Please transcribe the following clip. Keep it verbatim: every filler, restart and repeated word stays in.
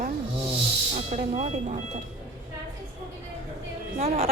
ಆ ಕಡೆ ನೋಡಿ ಮಾಡ್ತಾರೆ. ನಾನು.